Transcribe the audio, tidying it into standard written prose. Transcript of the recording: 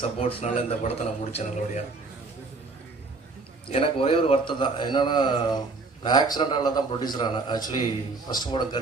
சப்போர்ட்ஸ்னால இந்த படத்தை நான் முடித்தேன் நல்லபடியாக. எனக்கு ஒரே ஒரு வருத்தம் தான் என்னென்னா, நான் ஆக்சிடென்டால தான் ப்ரொடியூசர் ஆனேன். ஆக்சுவலி ஃபஸ்ட் படம்.